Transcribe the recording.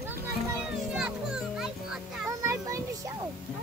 I want that. I find the show.